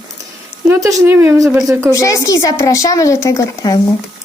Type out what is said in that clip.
No też nie wiem za bardzo kogo. Wszystkich zapraszamy do tego tagu.